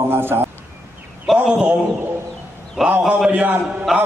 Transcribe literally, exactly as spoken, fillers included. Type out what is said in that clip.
องอาสา กองผสม เราเข้าปฏิญาณตาม